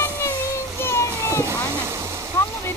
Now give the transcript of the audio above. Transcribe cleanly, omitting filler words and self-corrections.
Aynen. Tam mı?